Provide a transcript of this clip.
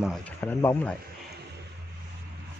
Mờ, chắc phải đánh bóng lại.